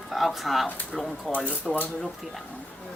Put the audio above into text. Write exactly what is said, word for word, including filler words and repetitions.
ก็เอาขาลงก่อนแล้วตัวลุกทีหลัง